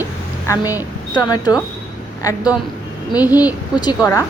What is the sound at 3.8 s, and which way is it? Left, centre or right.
Speech, centre.